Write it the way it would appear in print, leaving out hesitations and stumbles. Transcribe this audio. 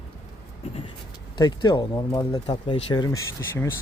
Tekti o. Normalde taklayı çevirmiş dişimiz.